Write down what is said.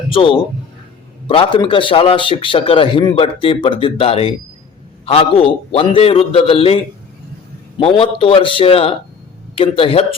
ಹೆಚ್ಚು ಪ್ರಾಥಮಿಕ ಶಾಲಾ ಶಿಕ್ಷಕರ ಹಿಂಬಡ್ತಿ ಪಡೆದಿದ್ದಾರೆ ಹಾಗೂ ಒಂದೇ ವೃತ್ತದಲ್ಲಿ 30 ವರ್ಷಕ್ಕಿಂತ ಹೆಚ್ಚು.